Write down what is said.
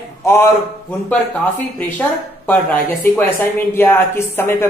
और उन पर काफी प्रेशर पड़ रहा है। जैसे कोई असाइनमेंट दिया, किस समय पर।